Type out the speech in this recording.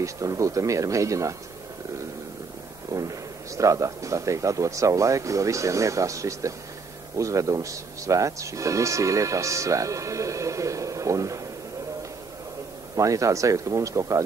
Un būt ar mieru mēģināt un strādāt, tā teikt, atdot savu laiku, jo visiem liekas šis te uzvedums svēts, šī te misija liekas svēta. Un man ir tāda sajūta, ka mums kaut kāda